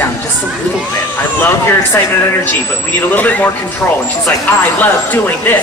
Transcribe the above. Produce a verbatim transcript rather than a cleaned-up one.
Down just a little bit. I love your excitement and energy, but we need a little bit more control. And she's like, I love doing this.